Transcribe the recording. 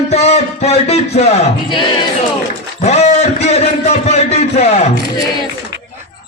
जनता पार्टीचा, भारतीय जनता पार्टीचा.